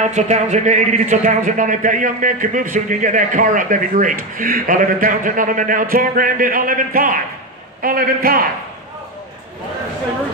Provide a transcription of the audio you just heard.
It's 1,000, it's 1,000 on it. That young man can move so we can get that car up. That'd be great. 11,000 on him, and now 2 grand bid, 11.5. 11.5.